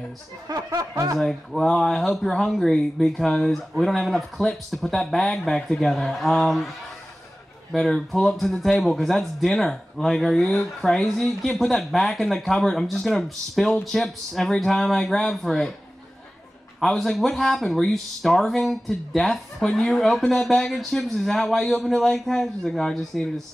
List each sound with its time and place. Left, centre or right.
0.5 s music: right
1.2 s speech: centre
7.7 s speech: centre
16.8 s speech: centre